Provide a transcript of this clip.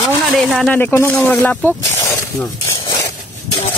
Mao na di sana di kuno nga murag lapok. No.